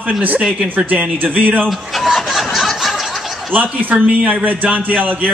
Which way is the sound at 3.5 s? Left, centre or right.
Right.